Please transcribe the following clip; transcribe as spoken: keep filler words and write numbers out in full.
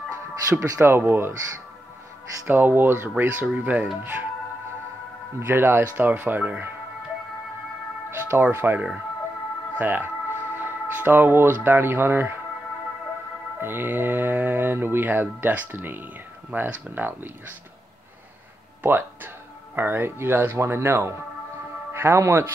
Super Star Wars, Star Wars Racer Revenge, Jedi Starfighter, Starfighter, yeah, Star Wars Bounty Hunter, and we have Destiny, last but not least. But, alright, you guys wanna know how much